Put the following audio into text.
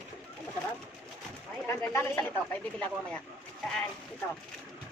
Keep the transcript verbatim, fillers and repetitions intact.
Ay, masarap. Ay, ang galing. Magkano isa nito? Kaya bibili ako mamaya. Saan? Ito.